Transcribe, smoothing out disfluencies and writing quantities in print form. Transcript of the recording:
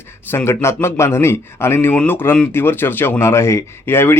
संघटनात्मक बांधणी आणि निवडणूक रणनीतीवर चर्चा होणार आहे. यावेळी.